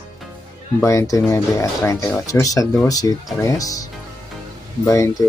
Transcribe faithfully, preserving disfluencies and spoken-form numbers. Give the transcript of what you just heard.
twenty-nine at thirty-eight. Sa dose, tres, twenty.